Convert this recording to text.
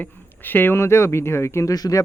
সেই অনুযায়ীও বৃদ্ধি হবে। কিন্তু যদি।